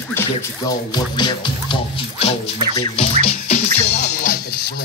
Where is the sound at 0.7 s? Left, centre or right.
Centre.